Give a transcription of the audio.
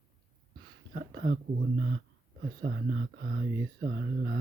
Athāgū nābhasā nāgā vesālā